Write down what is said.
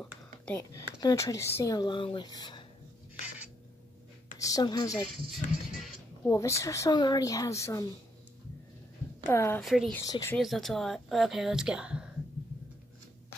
Dang, I'm gonna try to sing along with. This song has like, well, this song already has 36 views. That's a lot. Okay, let's go.